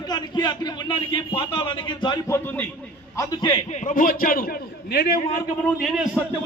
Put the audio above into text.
నరకానికి, అగ్నిగుండానికి, పాతాళానికి జారిపోతుంది. అందుకే ప్రభు వచ్చాడు, నేనే మార్గమును, నేనే సత్యము.